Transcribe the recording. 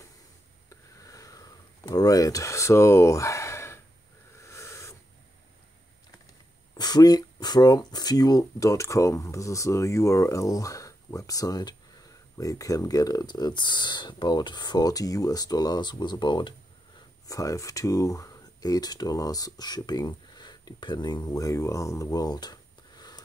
Alright, so freefromfuel.com. This is a URL website where you can get it. It's about 40 US dollars with about $5 to $8 shipping, depending where you are in the world.